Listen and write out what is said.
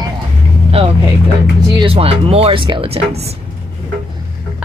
Oh, okay, good. So you just want more skeletons.